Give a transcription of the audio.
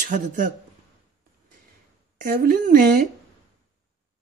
हद तक। एवलिन ने।